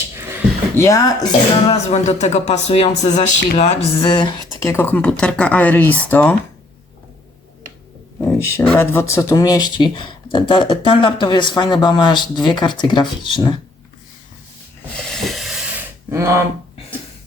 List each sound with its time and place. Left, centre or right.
0.2 s a sound: centre
0.8 s speech: centre
1.7 s speech: left; by 6.3 s centre
8.2 s speech: centre
15.1 s hiss: centre